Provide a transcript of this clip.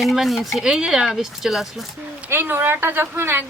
বানিয়েছি, এই যে বৃষ্টি চলে আসলো। এই নোড়াটা যখন।